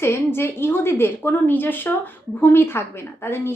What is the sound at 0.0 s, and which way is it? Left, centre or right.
A woman's voice, left.